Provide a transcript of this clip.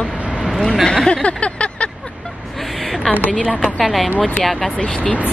Bună! Am venit la cafea la Emoția, ca să știți.